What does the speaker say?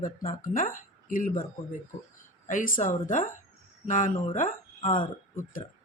54ನ ಇಲ್ಲಿ ಬರ್ಕೋಬೇಕು. 5406 ಉತ್ತರ.